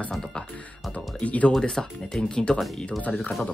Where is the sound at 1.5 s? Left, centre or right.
Centre.